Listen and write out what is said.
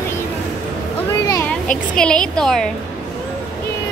Over there. Escalator.